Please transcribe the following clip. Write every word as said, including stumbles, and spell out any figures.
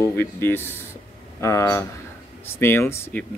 With these uh, snails if.